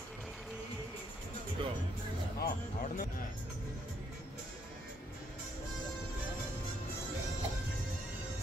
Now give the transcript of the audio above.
കിട്ടുമോ? ആ, അവിടുന്ന്.